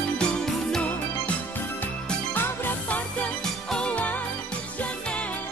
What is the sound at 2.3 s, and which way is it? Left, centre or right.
Music, left.